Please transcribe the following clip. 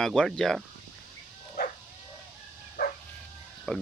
Gwardiya. Pag